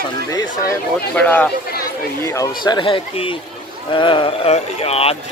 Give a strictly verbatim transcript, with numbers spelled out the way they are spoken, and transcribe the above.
संदेश है, बहुत बड़ा ये अवसर है कि।